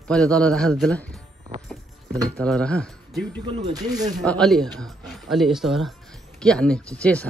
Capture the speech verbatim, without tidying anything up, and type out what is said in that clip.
पहिले तल राख त त्यसलाई, त्यसलाई तल राख। ड्युटीको लुगा चेन्ज गरेको। अलि अलि यस्तो गर, के हान्ने चेस।